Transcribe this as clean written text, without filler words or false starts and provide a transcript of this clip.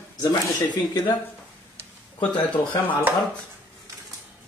زي ما إحنا شايفين كده قطعة رخام على الأرض.